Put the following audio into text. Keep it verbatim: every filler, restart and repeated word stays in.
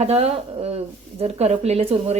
एखादं जर करपलेले चुरमुरे.